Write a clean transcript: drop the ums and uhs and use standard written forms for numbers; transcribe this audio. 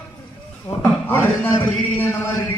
அதுதான் இப்ப லீடிங்ல இந்த மாதிரி.